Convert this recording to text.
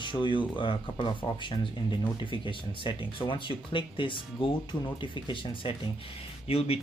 Show you a couple of options in the notification setting. So once you click this go to notification setting, you'll be